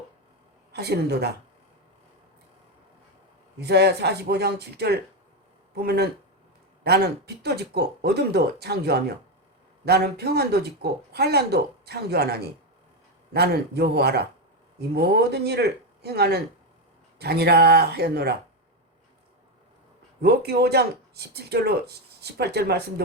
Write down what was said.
하시는도다. 이사야 45장 7절 보면은 나는 빛도 짓고 어둠도 창조하며 나는 평안도 짓고 환란도 창조하나니 나는 여호와라. 이 모든 일을 행하는 자니라 하였노라. 욥기 5장 17절로 18절 말씀도.